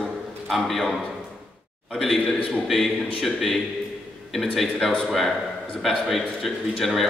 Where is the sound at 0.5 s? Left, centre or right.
Centre.